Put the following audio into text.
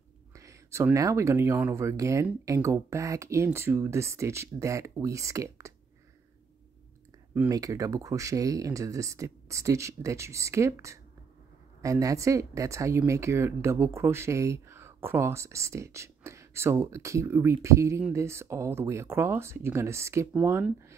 So now we're going to yarn over again and go back into the stitch that we skipped. Make your double crochet into the stitch that you skipped. And that's it. That's how you make your double crochet cross stitch. So keep repeating this all the way across. You're going to skip one.